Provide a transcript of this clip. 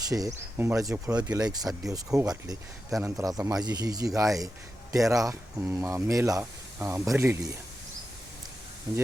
असे उमराचे फळं तिला एक 7 दिवस खाऊ घातले. त्यानंतर आता माझी ही जी गाय आहे 13 मेला भरलेली आहे. म्हणजे.